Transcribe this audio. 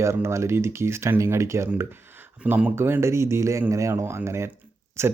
നല്ല രീതിക്ക് സ്റ്റണ്ണിങ് അടിക്കാറുണ്ട്. അപ്പോൾ നമുക്ക് വേണ്ട രീതിയിൽ എങ്ങനെയാണോ അങ്ങനെ.